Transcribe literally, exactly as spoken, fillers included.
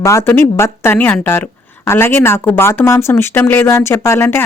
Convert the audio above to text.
బాతుని బత్ అని అంటారు. అలాగే నాకు బాతు మాంసం ఇష్టం లేదు అని చెప్పాలంటే.